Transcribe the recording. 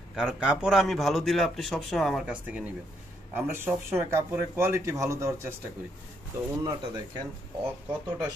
কারণ কাপড় আমি ভালো দিলে আপনি সবসময় আমার কাছ থেকে নেবেন। আমরা সবসময় কাপড়ের কোয়ালিটি ভালো দেওয়ার চেষ্টা করি। তো ওড়নাটা দেখেন কতটা।